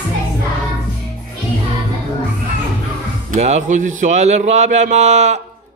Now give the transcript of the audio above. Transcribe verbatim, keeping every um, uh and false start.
ناخذ السؤال الرابع مع.